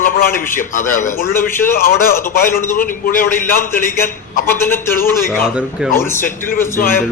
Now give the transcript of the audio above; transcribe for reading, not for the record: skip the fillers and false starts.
ഉള്ളപ്പോഴാണ് വിഷയം. അതെ. നിവിൻ പോളിയുടെ വിഷയം അവിടെ ദുബായിലുണ്ടെന്ന് നിവിൻ പോളി അവിടെ ഇല്ലാന്ന് തെളിയിക്കാൻ അപ്പൊ തന്നെ തെളിവുകൾ വെക്കണം. ആ ഒരു സെറ്റിൽ വെച്ചായ.